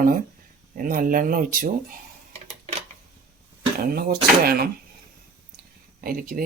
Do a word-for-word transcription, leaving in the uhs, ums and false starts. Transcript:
നല്ലെണ്ണ ഒഴിച്ചു. എണ്ണ കുറച്ച് വേണം. അതിലേക്ക്.